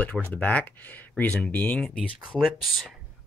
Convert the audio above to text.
Towards the back. Reason being, these clips.